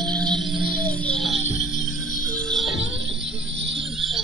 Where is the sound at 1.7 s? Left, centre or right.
Left.